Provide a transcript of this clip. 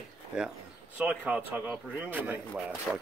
Yeah. Sidecar tug, I presume, weren't they? Well,